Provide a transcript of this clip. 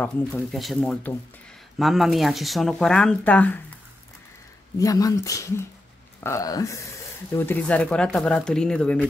Comunque mi piace molto. Mamma mia, ci sono 40 diamantini. Devo utilizzare 40 barattolini dove mettere.